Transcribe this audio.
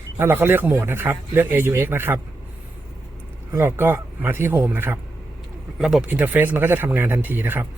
แล้วเราก็เลือกโหมดนะครับ เลือก AUX นะครับ แล้วเราก็มาที่ Home นะครับ ระบบ interface มันก็จะทำงานทันทีนะครับ